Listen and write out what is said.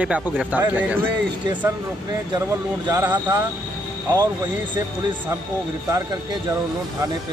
पे आपको गिरफ्तार किया गया? रेलवे स्टेशन रोकने जरवल रोड जा रहा था और वहीं से पुलिस हमको गिरफ्तार करके जरवल रोड थाने पे।